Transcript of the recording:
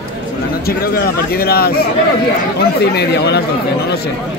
Por la noche creo que a partir de las 11:30 o a las 12, no lo sé.